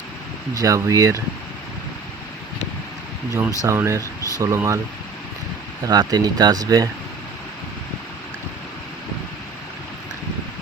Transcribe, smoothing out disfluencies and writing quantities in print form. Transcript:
জাবুইয়ের জমসাউনের 16 মাল রাতে নিতে আসবে।